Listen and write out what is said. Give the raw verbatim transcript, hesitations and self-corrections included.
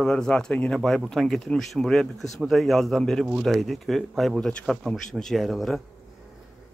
Zaten yine Bayburt'tan getirmiştim buraya. Bir kısmı da yazdan beri buradaydı. Bayburt'ta çıkartmamıştım hiç yaylaları.